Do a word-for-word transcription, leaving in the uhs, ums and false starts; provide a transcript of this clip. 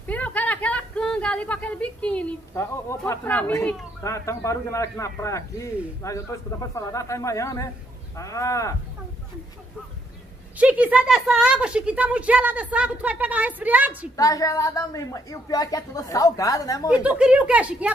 Filho, eu quero aquela canga ali com aquele biquíni. Tá, ô, ô patrão, tá, tá um barulho danado aqui na praia aqui, mas eu tô escutando, pode falar, ah, tá em Miami, né? Ah. Chiquinho, sai dessa água, Chiquinho, tá muito gelada essa água, tu vai pegar um resfriado, Chiquinho. Tá gelada mesmo, e o pior é que é toda salgada, né, mãe? E tu queria o quê, Chiquinho?